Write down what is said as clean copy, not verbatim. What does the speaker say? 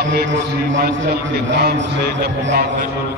को सीमांचल के नाम से जब पुकारना शुरू।